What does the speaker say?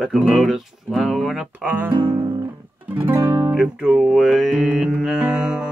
Like a lotus flower in a pond, drift away now.